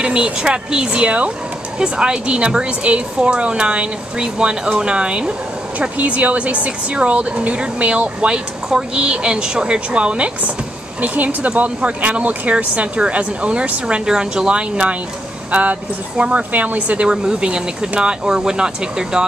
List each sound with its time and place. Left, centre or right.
0.0 s speech: right
5.8 s speech: right
15.5 s speech: right
17.1 s speech: centre